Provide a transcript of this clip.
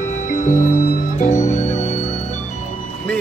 Me.